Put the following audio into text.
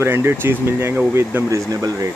Branded चीज़ मिल जाएंगे, वो भी एकदम रिजनेबल रेट।